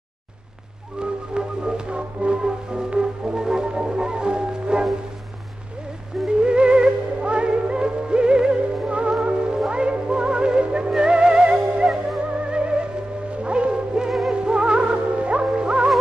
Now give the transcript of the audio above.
Es lebt eine Pilger, ein Wald.